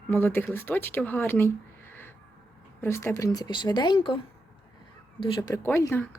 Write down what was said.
Молодих листочків гарний. Росте, в принципі, швиденько, дуже прикольно.